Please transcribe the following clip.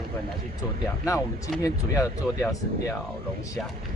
部分来去做钓。那我们今天主要的做钓是钓龙虾。